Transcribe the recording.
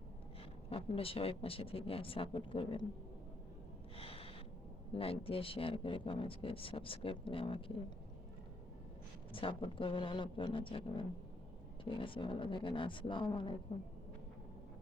আপনারা সবাই পাশে থেকে সাপোর্ট করবেন, লাইক দিয়ে, শেয়ার করে, কমেন্টস করে, সাবস্ক্রাইব করে আমাকে সাপোর্ট করবেন, অনুপ্রেরণা জাগাবেন। ঠিক আছে, ভালো থাকেন, আসসালামু আলাইকুম।